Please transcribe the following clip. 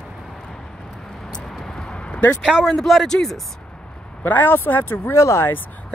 There's power in the blood of Jesus. But I also have to realize